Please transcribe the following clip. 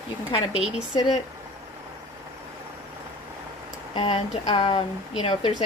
You can kind of babysit it. And, you know, if there's